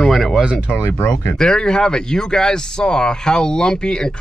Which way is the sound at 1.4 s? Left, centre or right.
Centre.